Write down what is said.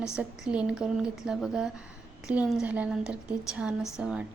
असं क्लीन करून घेतलं बघा. क्लीन झाल्यानंतर किती छान असं वाटतं.